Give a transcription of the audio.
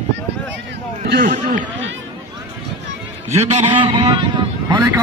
زندہ باد۔ ملک۔